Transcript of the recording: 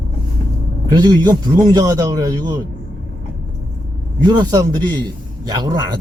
그래가지고 이건 불공정하다 그래가지고 유럽 사람들이 야구를 안.